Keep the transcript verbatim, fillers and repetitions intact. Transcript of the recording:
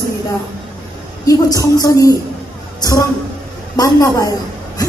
이곳 정선이 저랑 맞나 봐요.